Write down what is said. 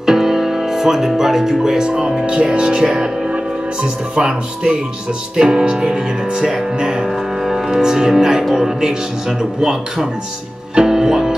Funded by the U.S. Army cash cow. Since the final stage is a staged alien attack now. To unite all nations under one currency, one